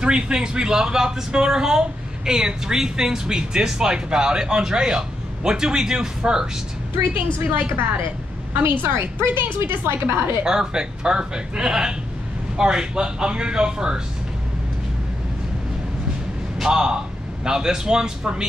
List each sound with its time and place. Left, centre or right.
0.0 s speech: right
8.6 s a woman's voice: right
9.2 s a woman's voice: right
10.4 s speech: centre
16.6 s a man's voice: right